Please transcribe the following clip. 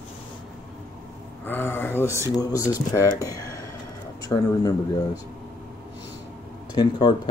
Let's see, what was this pack? I'm trying to remember, guys. 10 card